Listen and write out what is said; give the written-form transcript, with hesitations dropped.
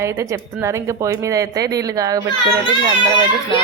అయితే చెప్తున్నారు. ఇంకా పొయ్యి మీద అయితే నీళ్ళు కాగబెట్టుకుని అయితే ఇంకా అందరం అయితే స్నానం.